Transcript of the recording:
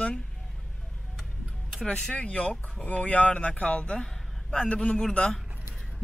Tıraşı yok. O yarına kaldı. Ben de bunu burada.